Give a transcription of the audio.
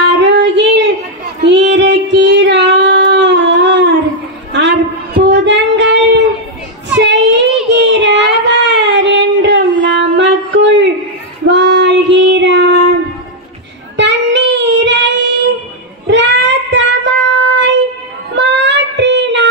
அருகில் இருக்கிறார். அற்புதங்கள் செய்கிறவர் என்றும் நமக்குள் வாழ்கிறார். தண்ணீரை இரத்தமாய் மாற்றினார்.